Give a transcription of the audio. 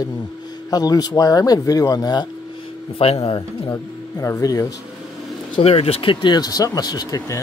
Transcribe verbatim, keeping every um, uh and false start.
And had a loose wire. I made a video on that. You can find it in our in our in our videos. So there, it just kicked in. So something must just kicked in.